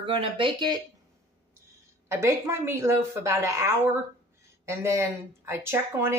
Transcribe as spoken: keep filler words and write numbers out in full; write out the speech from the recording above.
We're gonna bake it. I bake my meatloaf about an hour, and then I check on it.